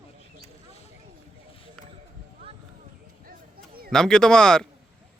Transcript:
নাম কি তোমার?